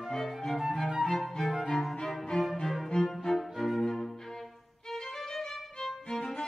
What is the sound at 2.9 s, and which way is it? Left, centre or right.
Music, centre.